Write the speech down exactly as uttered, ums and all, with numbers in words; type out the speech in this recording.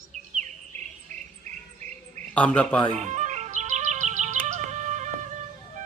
আমরা পাই।